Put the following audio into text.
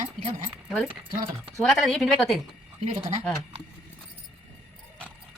ఎవరు? సుమలతది పిండి పెట్టి వస్తుంది. పిండి పెట్టుతున్నా.